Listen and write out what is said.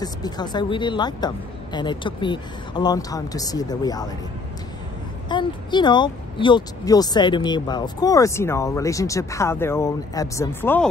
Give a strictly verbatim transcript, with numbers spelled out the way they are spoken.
It's because I really like them. And it took me a long time to see the reality. And, you know, you'll, you'll say to me, well, of course, you know, relationships have their own ebbs and flows.